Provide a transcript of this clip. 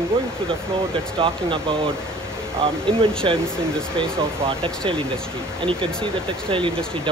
I'm going through the floor that's talking about inventions in the space of textile industry, and you can see the textile industry.